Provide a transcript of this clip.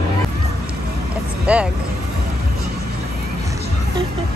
It's big.